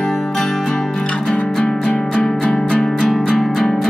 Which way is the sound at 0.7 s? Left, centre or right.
Centre.